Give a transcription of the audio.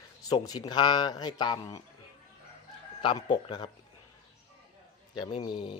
ส่งสินค้าให้ตามปกนะครับ จะไม่มี